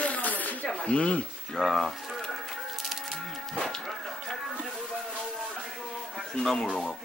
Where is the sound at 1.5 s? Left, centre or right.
Centre.